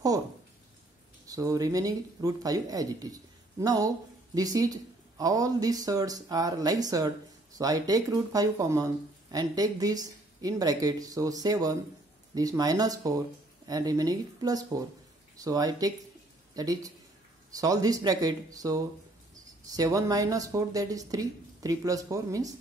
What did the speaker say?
4. So remaining root 5 as it is. Now this is all these surds are like surd. So I take root 5 common and take this in bracket. So 7, this minus 4 and remaining plus 4. So I take, that is, solve this bracket. So 7 minus 4, that is 3, 3 plus 4 means